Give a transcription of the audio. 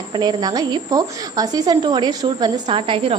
பண்ணியிருந்தாங்க. இப்போ சீசன் 2 உடைய ஷூட் வந்து ஸ்டார்ட் ஆகி.